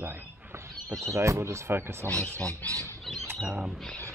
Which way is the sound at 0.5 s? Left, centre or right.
Right.